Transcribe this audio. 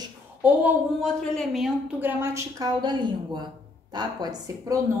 ou algum outro elemento gramatical da língua, tá? Pode ser pronome.